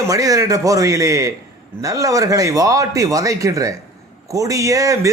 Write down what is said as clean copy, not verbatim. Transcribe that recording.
மனிதன் என்ற போர்வையிலே நல்லவர்களை வாட்டி வதைக்கின்ற கொடிய.